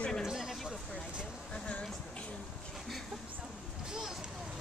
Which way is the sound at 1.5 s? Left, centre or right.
Left.